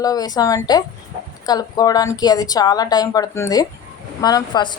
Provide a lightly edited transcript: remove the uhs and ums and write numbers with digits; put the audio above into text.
వేసామంటే కలుపుకోవడానికి అది చాలా టైం పడుతుంది. మనం ఫస్ట్.